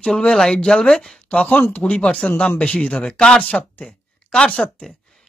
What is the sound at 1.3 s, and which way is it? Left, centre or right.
Speech, left.